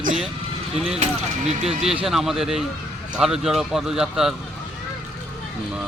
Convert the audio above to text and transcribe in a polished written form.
নিয়ে তিনি নির্দেশ দিয়েছেন আমাদের এই ভারত জোড়ো পদযাত্রার।